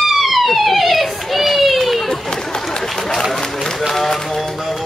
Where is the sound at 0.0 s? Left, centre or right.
Centre.